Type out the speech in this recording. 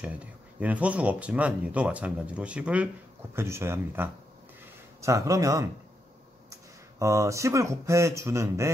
돼요. 얘는 소수가 없지만 얘도 마찬가지로 10을 곱해 주셔야 합니다. 자, 그러면 10을 곱해 주는데.